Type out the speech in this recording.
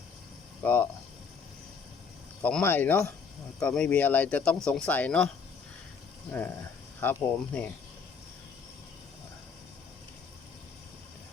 ก็ ของใหม่เนาะก็ไม่มีอะไรจะต้องสงสัยเนาะ ครับผมนี่